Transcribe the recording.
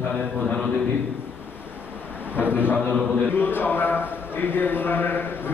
প্রধান অতিথি সদর উপজেলা। আমরা এই যে উন্নয়নের।